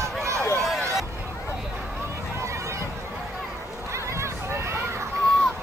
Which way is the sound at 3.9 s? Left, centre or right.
Right.